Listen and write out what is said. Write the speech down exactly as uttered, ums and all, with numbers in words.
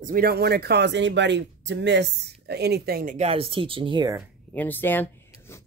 Because we don't want to cause anybody to miss anything that God is teaching here. You understand?